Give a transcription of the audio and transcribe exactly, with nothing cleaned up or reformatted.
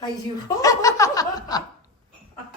അയ്യോ.